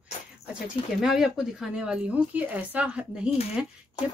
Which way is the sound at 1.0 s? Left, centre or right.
Centre.